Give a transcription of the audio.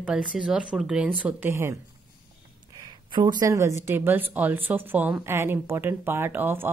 Pulses और food grains होते हैं। Fruits and vegetables also form an important part of